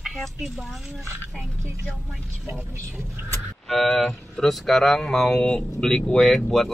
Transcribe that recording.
Happy banget. Thank you so much, bagus. Terus sekarang mau beli kue buat.